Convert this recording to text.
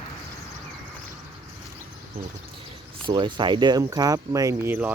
สวยใสเดิมครับ ไม่มีรอย